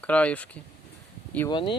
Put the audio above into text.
Краюшки. І вони.